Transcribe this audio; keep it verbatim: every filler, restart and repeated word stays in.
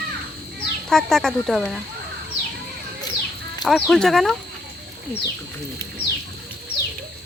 থাক থাক, আর ধুতে হবে না। আবার খুলছো কেন? এটা একটু ধুয়ে দেবো।